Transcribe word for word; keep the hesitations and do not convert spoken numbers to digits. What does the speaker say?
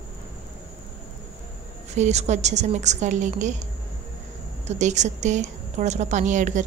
फिर इसको अच्छे से मिक्स कर लेंगे। तो देख सकते हैं थोड़ा थोड़ा पानी ऐड कर।